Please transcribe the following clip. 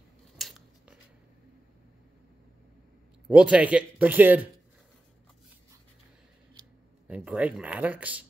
We'll take it. The kid. And Greg Maddux?